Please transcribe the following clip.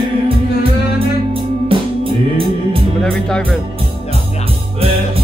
Ik ben even thuis ben. Ja.